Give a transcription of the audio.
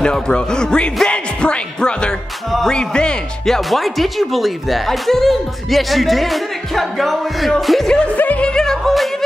No, bro. Revenge prank, brother! Revenge! Yeah, why did you believe that? I didn't! Yes, you did. And then it kept going. He's going to say he didn't believe